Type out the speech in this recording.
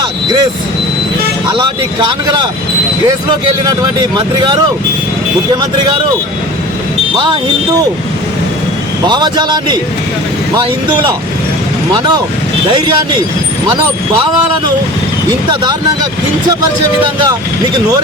Grace, అలాంటి కానుకల గ్రేస్లోకి వెళ్ళినటువంటి మంత్రి గారు, ముఖ్యమంత్రి గారు మా హిందూ భావజాలాన్ని, మా హిందువుల మనో ధైర్యాన్ని, మనోభావాలను ఇంత దారుణంగా కించపరిచే విధంగా మీకు నోరు.